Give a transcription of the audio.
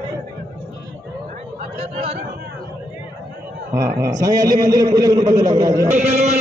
ها سائين علي مندر ڪرسي پتي لڳ راجي.